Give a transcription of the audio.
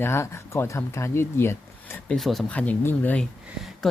นะฮะก่อนทำการยืดเหยียดเป็นส่วนสำคัญอย่างยิ่งเลย ก็